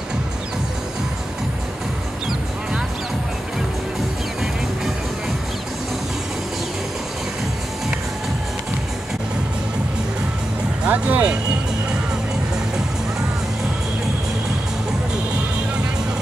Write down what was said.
Raji.